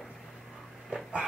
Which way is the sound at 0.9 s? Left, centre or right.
Right.